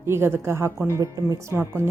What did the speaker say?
ಈಗ ಅದಕ್ಕೆ ಹಾಕ್ಕೊಂಡ್ಬಿಟ್ಟು ಮಿಕ್ಸ್ ಮಾಡ್ಕೊಂಡು.